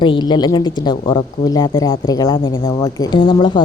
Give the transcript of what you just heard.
റീലെല്ലാം കണ്ടിട്ടുണ്ടാവും. ഉറക്കമില്ലാത്ത രാത്രികളാണ് ഇനി നമുക്ക്. ഇനി നമ്മളെ.